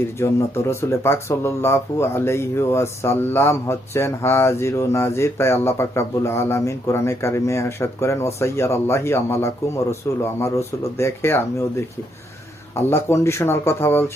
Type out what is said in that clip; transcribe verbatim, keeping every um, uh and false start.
জন্য। তো রসুল পাক সাল্লাল্লাহু আলাইহি ওয়াসাল্লাম হচ্ছেন হাজির ও নাজির। তাই আল্লাহ পাক রাব্বুল আলামিন কোরআনে কারিমে এরশাদ করেন, ওয়াসাইয়ার আল্লাহি আমালাকুম ও রসুল, আমার রসুলও দেখে, আমিও দেখি। আল্লাহ কন্ডিশনাল কথা বলছে।